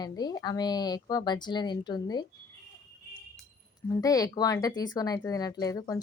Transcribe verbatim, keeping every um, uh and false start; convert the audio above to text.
అండి. ఆమె ఎక్కువ బజ్జీలే తింటుంది. అంటే ఎక్కువ అంటే తీసుకొని అయితే తినట్లేదు కొంచెం.